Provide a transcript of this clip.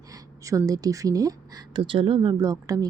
সন্ধ্যে টিফিনে। তো চলো আমার ব্লগটা আমি।